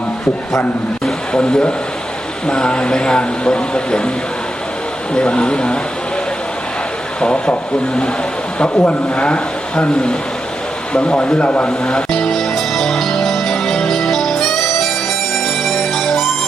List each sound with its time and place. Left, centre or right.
1.3 s speech: left
5.1 s speech: centre
7.2 s speech: centre
8.5 s speech: left
12.2 s music: centre